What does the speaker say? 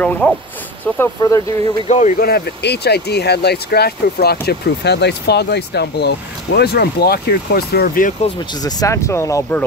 Own home. So without further ado, here we go. You're going to have an HID headlight, scratch-proof, rock chip-proof headlights, fog lights down below. We always run block here, of course, through our vehicles, which is essential in Alberta.